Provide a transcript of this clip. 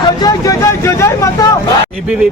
జై జై జై జై మాతా.